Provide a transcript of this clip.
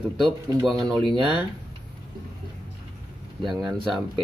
Tutup pembuangan olinya, jangan sampai.